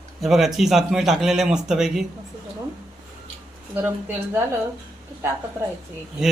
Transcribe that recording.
हे बघा, चीज आतमध्ये टाकलेलं आहे मस्तपैकी. असं करून गरम तेल झालं की टाकत राहायचं एक. हे.